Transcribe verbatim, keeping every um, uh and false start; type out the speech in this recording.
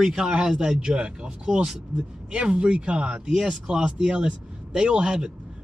Car has that jerk. Of course, every car, the S-Class, the L S, they all have it.